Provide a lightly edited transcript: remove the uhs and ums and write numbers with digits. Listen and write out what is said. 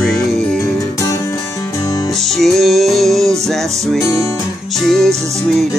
She's that sweet, she's the sweetest.